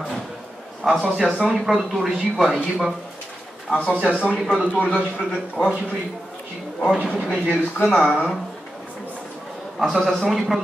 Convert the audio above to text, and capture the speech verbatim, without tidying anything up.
Associação de Produtores de Guaíba, Associação de Produtores Hortifrutigranjeiros Canaã, Associação de Produtores